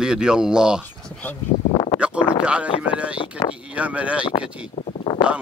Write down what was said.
ديال الله. يقول تعالى لملائكته: يا ملائكتي.